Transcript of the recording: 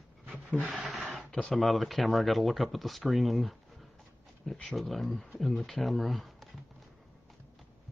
Guess I'm out of the camera. I got to look up at the screen and make sure that I'm in the camera.